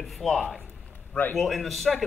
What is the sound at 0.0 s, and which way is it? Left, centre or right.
A man's voice, centre.